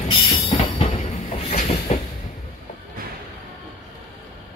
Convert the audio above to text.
(no speech)